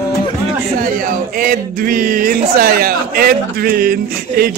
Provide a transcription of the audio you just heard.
Sayaw Edwin, sayaw Edwin.